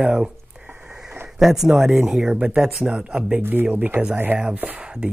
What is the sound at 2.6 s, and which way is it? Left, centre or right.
Speech, centre.